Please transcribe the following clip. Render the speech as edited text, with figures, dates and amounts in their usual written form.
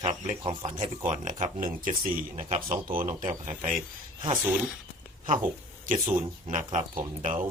ครับเลขความฝันให้ไปก่อนนะครับ174นะครับ2ตัวน้องแต้วก็ให้ไป50 56 70นะครับผมเดี๋ยว